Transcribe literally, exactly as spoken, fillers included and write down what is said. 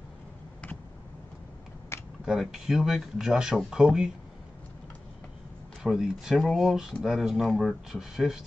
Got a cubic Josh Okogie for the Timberwolves. That is numbered to fifty.